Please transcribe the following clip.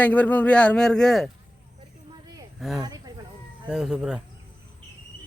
இங்கே பறிப்போம் பிரியா, அருமையாக இருக்குது. ஆ, சூப்பராக.